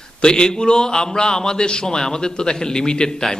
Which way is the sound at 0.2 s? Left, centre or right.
Centre.